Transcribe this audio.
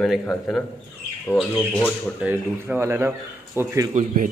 मेरे ख्याल से ना, तो अभी वो बहुत छोटा है। दूसरा वाला ना वो फिर कुछ बेहतर।